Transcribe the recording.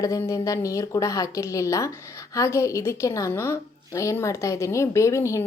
ದಿನದಿಂದ ನೀರು ಕೂಡ ಹಾಕಿರಲಿಲ್ಲ. ಹಾಗೆ ಇದಕ್ಕೆ ನಾನು ಏನು ಮಾಡ್ತಾಯಿದ್ದೀನಿ, ಬೇವಿನ ಹಿಂಡಿ.